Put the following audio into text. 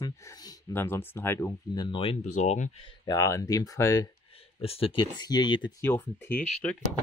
Und ansonsten halt irgendwie einen neuen besorgen. Ja, in dem Fall ist das jetzt hier, geht das hier auf ein T-Stück.